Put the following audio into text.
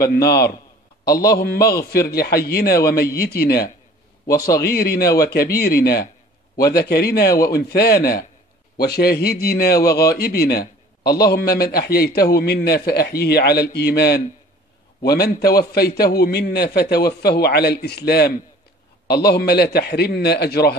النار. اللهم اغفر لحينا وميتنا وصغيرنا وكبيرنا وذكرنا وأنثانا وشاهدنا وغائبنا. اللهم من أحييته منا فأحيه على الإيمان، ومن توفيته منا فتوفه على الإسلام. اللهم لا تحرمنا أجر.